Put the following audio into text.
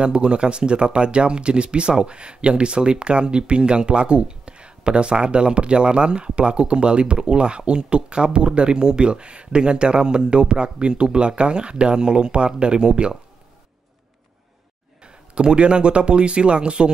Menggunakan senjata tajam jenis pisau yang diselipkan di pinggang pelaku. Pada saat dalam perjalanan, pelaku kembali berulah untuk kabur dari mobil dengan cara mendobrak pintu belakang dan melompat dari mobil. Kemudian anggota polisi langsung